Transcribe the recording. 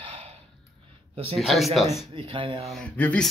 Das sind Wie heißt das? Keine Ahnung. Wir wissen.